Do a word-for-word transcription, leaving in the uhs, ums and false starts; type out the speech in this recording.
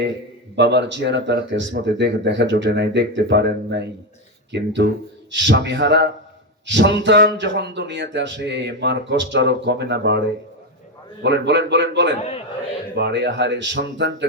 বাবার চেহারা তার কিসমতে দেখা জোটে নাই, দেখতে পারেন নাই। কিন্তু স্বামীহারা সন্তান যখন দুনিয়াতে আসে, মার কষ্ট আরো কমে না বাড়ে? বলেন বলেন বলেন বলেন, বাড়ে। আহারে, সন্তানটা।